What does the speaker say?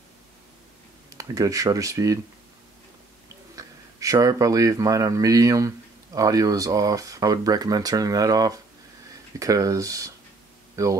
A good shutter speed. Sharp, I leave mine on medium. Audio is off. I would recommend turning that off because it'll